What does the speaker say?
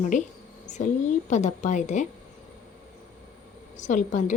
ನೋಡಿ, ಸ್ವಲ್ಪ ದಪ್ಪ ಇದೆ, ಸ್ವಲ್ಪ ಅಂದರೆ.